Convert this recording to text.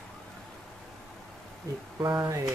อีกปลาย